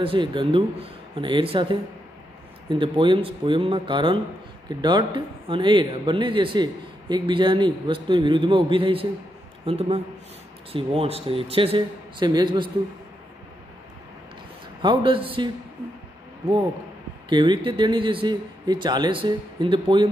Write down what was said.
છે ગંદુ અને એર સાથે. In the poems, પોયમમાં, કારણ કે ડર્ટ અને એર આ બંને જે છે એકબીજાની વસ્તુની વિરુદ્ધમાં ઊભી થાય છે. અંતમાં શી વોન્ટ્સ, તો ઈચ્છે છે સેમ એ જ વસ્તુ. How does she walk? કેવી રીતે તેણી જે છે એ ચાલે છે in the poem?